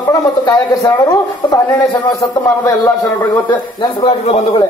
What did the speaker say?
ಮತ್ತು ಕಾಯಕ ಶರಣರು ಮತ್ತು 12ನೇ ಶತಮಾನದ ಎಲ್ಲಾ ಶರಣರು ಇವತ್ತು ನೆನೆಸಬೇಕಾಗ್ತದೆ ಬಂಧುಗಳೇ.